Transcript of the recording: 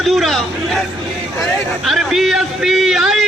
अधूरा। अरे बीएसपी आई।